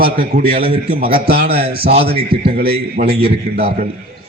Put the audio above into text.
பார்க்கக்கூடிய அளவிற்கு மகத்தான சாதனை திட்டங்களை வழங்கியிருக்கின்றார்கள்.